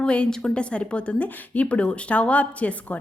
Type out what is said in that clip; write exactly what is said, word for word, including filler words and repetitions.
వేయించుకుంటే సరిపోతుంది. ఇప్పుడు స్టవ్ ఆఫ్ చేసుకొని.